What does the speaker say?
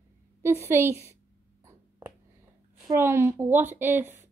This face from What If.